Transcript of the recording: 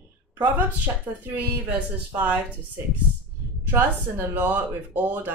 Proverbs chapter 3 verses 5 to 6. Trust in the Lord with all thy